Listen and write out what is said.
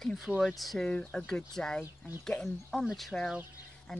Looking forward to a good day and getting on the trail and